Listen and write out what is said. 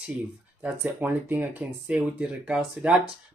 That's the only thing I can say with regards to that.